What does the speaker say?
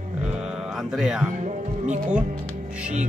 Andreea Micu și